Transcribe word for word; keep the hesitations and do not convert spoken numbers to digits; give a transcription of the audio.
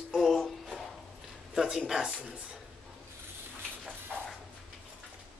All thirteen persons.